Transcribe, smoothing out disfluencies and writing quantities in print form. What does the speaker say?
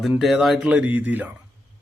അതിന്റേതായിട്ടുള്ള രീതിയിലാണ്.